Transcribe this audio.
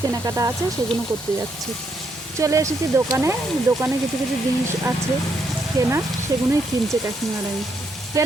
কেনাকাটা আছে, সেগুলো করতে যাচ্ছি। চলে এসেছি দোকানে। দোকানে কিছু কিছু জিনিস আছে কেনা, সেগুলোই কিনছে কাকিমার আমি।